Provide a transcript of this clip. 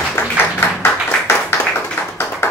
(no speech)